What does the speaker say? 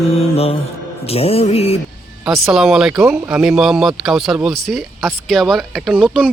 Allah, glory. আসসালামু আলাইকুম, আমি মোহাম্মদ কাউসার বলছি। আজকে আবার একটা নতুন।